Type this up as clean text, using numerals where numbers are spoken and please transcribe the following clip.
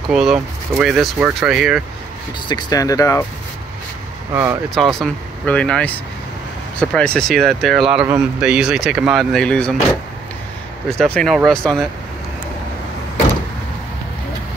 Cool though, the way this works right here, you just extend it out. It's awesome, really nice. Surprised to see that there. A lot of them, they usually take them out and they lose them. There's definitely no rust on it.